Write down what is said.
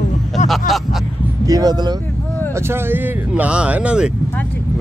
کی مطلب؟ اچھا، ایہہ ناں ہے ایہناں دے۔ ہاں جی۔